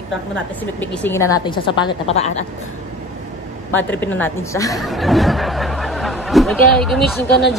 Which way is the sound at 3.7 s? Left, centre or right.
Centre.